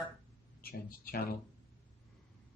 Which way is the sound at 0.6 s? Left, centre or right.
Left.